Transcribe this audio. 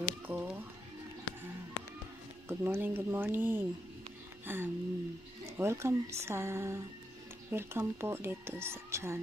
Ko. Good morning, good morning. Welcome po dito sa channel.